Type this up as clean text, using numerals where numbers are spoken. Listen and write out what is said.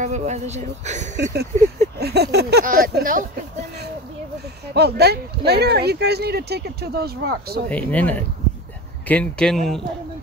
Grab it by the tail. No, because then I won't be able to catch Well, then later you guys need to take it to those rocks. So Hey, nena. Can.